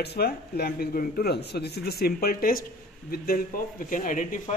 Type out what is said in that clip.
That's why lamp is going to run. So this is a simple test. With the help of we can identify.